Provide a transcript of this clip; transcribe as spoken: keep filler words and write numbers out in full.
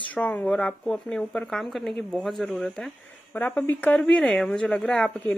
Strong और आपको अपने ऊपर काम करने की बहुत ज़रूरत है और आप अभी कर भी रहे हैं। मुझे लग रहा है आप अकेले।